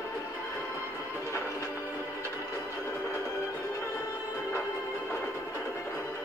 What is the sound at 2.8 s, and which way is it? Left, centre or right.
Music, left.